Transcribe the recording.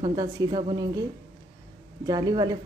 फंदा सीधा बुनेंगे। जाली वाले।